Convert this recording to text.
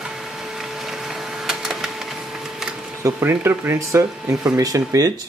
So printer prints a information page.